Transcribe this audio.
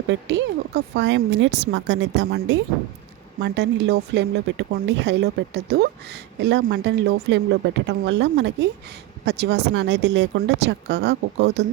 పెట్టి ఒక 5 మినిట్స్ మగ్గనిద్దామండి. మంటని లో ఫ్లేమ్లో పెట్టుకోండి, హైలో పెట్టద్దు. ఇలా మంటని లో ఫ్లేమ్లో పెట్టడం వల్ల మనకి పచ్చివాసన అనేది లేకుండా చక్కగా కుక్ అవుతుంది.